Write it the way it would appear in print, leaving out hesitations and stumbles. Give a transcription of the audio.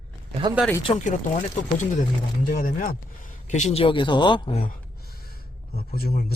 한 달에 2,000km 동안에 또 보증도 됩니다. 문제가 되면 계신 지역에서 보증을.